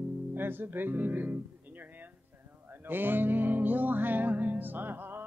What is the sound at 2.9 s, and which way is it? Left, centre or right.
Music, right.